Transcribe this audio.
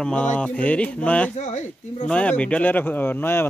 म फेरि नयाँ नयाँ भिडियो लिएर नयाँ।